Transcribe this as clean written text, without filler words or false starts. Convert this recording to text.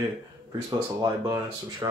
Please press the like button, subscribe.